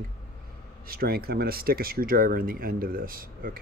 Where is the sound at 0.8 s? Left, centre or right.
Right.